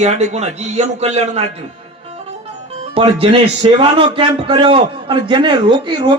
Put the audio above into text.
હાડી, પણ હજી એનું કલ્યાણ ના થયું. પણ જેને સેવાનો કેમ્પ કર્યો અને જેને રોકી રોકી.